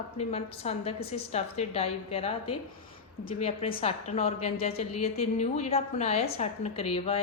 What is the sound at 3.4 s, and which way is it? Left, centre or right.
A woman's voice, centre.